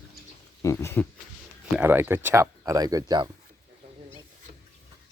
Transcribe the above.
อะไรก็จับ อะไรก็จับ